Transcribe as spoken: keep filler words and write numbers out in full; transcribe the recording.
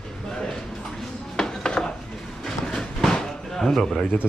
No dobra, idę to.